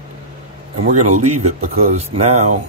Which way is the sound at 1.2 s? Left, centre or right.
Right.